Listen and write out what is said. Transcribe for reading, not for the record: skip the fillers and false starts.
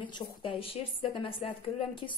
Çox dəyişir. Sizə də məsləhət görürəm ki,